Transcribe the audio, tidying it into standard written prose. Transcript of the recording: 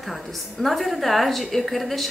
Na verdade, eu quero deixar